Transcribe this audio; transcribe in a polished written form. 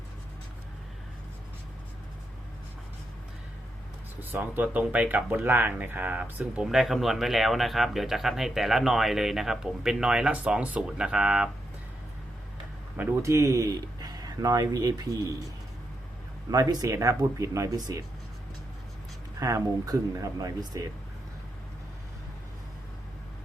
สูตร2ตัวตรงไปกับบนล่างนะครับ ซึ่งผมได้คำนวณไว้แล้วนะครับ เดี๋ยวจะคัดให้แต่ละนอยเลยนะครับ ผมเป็นนอยละ2สูตรนะครับ มาดูที่ นอย VIP นอยพิเศษนะครับ พูดผิดนอยพิเศษ 5:30นะครับนอยพิเศษ